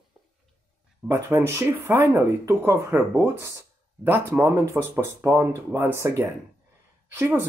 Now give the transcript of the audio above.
But when she finally took off her boots, that moment was postponed once again. She was